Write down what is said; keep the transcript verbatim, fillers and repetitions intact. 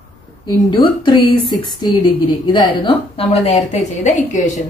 into three sixty degree. ഇതായിരുന്നു നമ്മൾ നേരത്തെ ചെയ്ത ഇക്വേഷൻ.